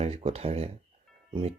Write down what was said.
কথাৰে।